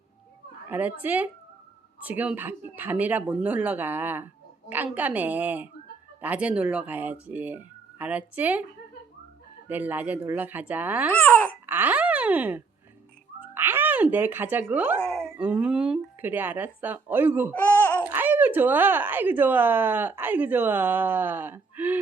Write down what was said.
알았지? 지금 밤이라 못 놀러 가. 깜깜해. 낮에 놀러 가야지. 알았지? 내일 낮에 놀러 가자. 아! 아, 내일 가자고? 그래, 알았어. 어이구. 아이고, 좋아. 아이고, 좋아. 아이고, 좋아.